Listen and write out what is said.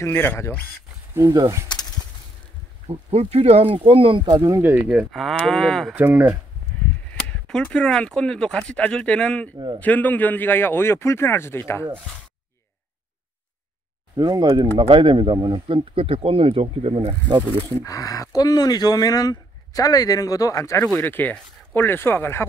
정리라고 하죠. 이제 불필요한 꽃눈 따주는 게 이게 정례입니다. 정례. 불필요한 꽃눈도 같이 따줄 때는 예. 전동 전지가 오히려 불편할 수도 있다. 예. 이런 거 이제 나가야 됩니다만 끝에 꽃눈이 좋기 때문에 놔두겠습니다. 아, 꽃눈이 좋으면은 잘라야 되는 것도 안 자르고 이렇게 원래 수확을 하고.